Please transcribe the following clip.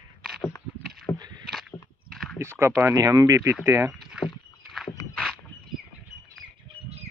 इसका पानी हम भी पीते हैं।